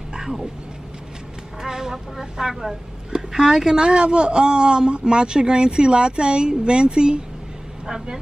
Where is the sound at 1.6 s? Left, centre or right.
Centre.